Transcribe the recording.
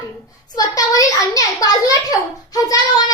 स्वतःवरील अन्याय बाजूला ठेवून हजारो.